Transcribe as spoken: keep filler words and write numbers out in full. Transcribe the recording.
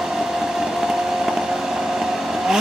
(no speech)